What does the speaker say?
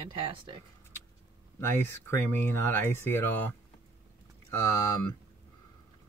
Fantastic. Nice, creamy, not icy at all.